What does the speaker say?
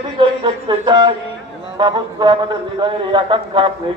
বিজয়ী দেখতে চাই। মাবুদ, আমাদের হৃদয়ের এই আকাঙ্ক্ষা আপনি।